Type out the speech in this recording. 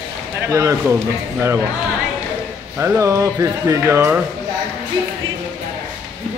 Yemek oldu. Merhaba. Hello 50 girl.